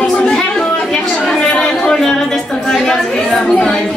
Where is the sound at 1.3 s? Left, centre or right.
Centre.